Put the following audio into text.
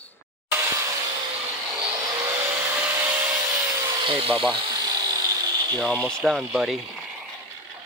Hey, Bubba. You're almost done, buddy.